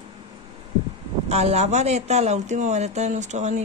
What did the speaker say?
A la vareta, a la última vareta de nuestro abanico.